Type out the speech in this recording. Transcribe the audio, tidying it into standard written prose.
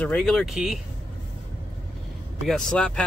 A regular key. We got slat.